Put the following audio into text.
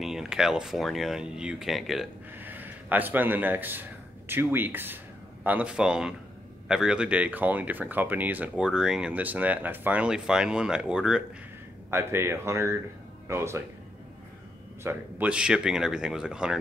In California, you can't get it. I spend the next 2 weeks on the phone every other day calling different companies and ordering and this and that, and I finally find one. I order it. I pay 100, no, it was like, sorry, with shipping and everything, it was like